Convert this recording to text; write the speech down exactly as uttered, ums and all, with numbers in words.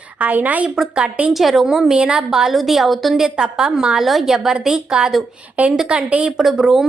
అయినా ఇప్పుడు కట్టించే రూము మీనా బాలుది అవుతుంది తప్ప మాలో ఎవరిది కాదు. ఎందుకంటే ఇప్పుడు రూమ్.